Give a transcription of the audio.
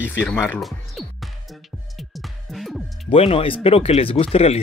Y firmarlo. Bueno, espero que les guste realizar.